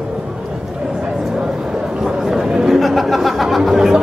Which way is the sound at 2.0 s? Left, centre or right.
Centre.